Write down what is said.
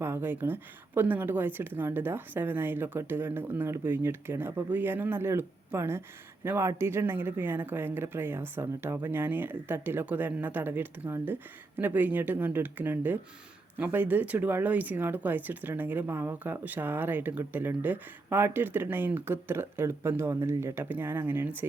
പാകമായിക്കണ്. അപ്പോൾ ഒന്നിങ്ങോട്ട് കുഴച്ചെടുത്തുകൊണ്ട് ഇതാ 7 9ലൊക്കെ ഇട്ട് കണ്ട് ഒന്നിങ്ങോട്ട് പിഴിഞ്ഞെടുക്കുകയാണ്. അപ്പോൾ പിഴിയാനും നല്ല എളുപ്പമാണ്. പിന്നെ വാട്ടിയിട്ടുണ്ടെങ്കിൽ പിഴിയാനൊക്കെ ഭയങ്കര പ്രയാസമാണ് കേട്ടോ. അപ്പോൾ ഞാൻ തട്ടിലൊക്കെ എണ്ണ തടവി എടുത്തുകൊണ്ട് ഇങ്ങനെ പിഴിഞ്ഞിട്ട് ഇങ്ങോട്ട് എടുക്കുന്നുണ്ട്. അപ്പോൾ ഇത് ചുടുവെള്ളം ഒഴിച്ചിങ്ങോട്ട് കുഴച്ചെടുത്തിട്ടുണ്ടെങ്കിൽ മാവൊക്കെ ഉഷാറായിട്ട് കിട്ടലുണ്ട്. വാട്ടിയെടുത്തിട്ടുണ്ടെങ്കിൽ എനിക്ക് ഇത്ര എളുപ്പം തോന്നലില്ല കേട്ടോ. അപ്പോൾ ഞാൻ അങ്ങനെയാണ്.